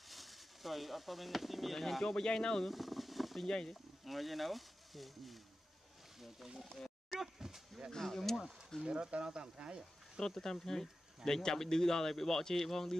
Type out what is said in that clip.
ទៅអត់មានទីមាន ចូលបយាយនៅទិញយាយទេ មកយាយនៅ រត់ទៅតាមថ្ងៃ រត់ទៅតាមថ្ងៃដែលចាប់ឲ្យឌឺដល់ហើយបកជេផងឌឺ។